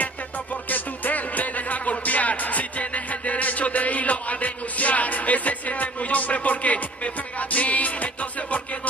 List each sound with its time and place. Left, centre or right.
0.7 s music: left